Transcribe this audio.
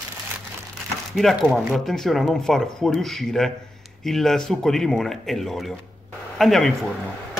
Mi raccomando, attenzione a non far fuoriuscire il succo di limone e l'olio. Andiamo in forno.